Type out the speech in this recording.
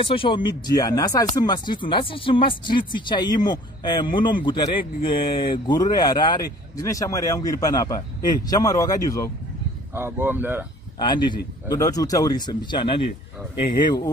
Social media nhasi asi mumastreets, nhasi tiri mumastreets chaimo muno muguta reguru reHarare. Ndine shamwari yangu iri panapa. Shamwari, wakadii zvako? Ah, bo mdara. Handiti ndoda kuti utaurise mbichana, handiti? Ehe.